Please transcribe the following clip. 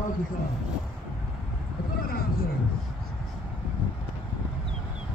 Equipment officers.